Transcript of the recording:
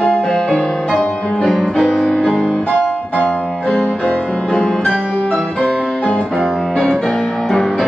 (no speech)